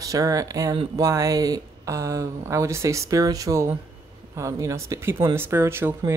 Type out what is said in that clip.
And why I would just say spiritual, people in the spiritual community.